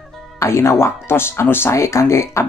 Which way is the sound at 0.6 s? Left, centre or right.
Left.